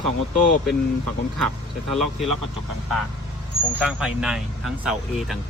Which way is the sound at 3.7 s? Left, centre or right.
Centre.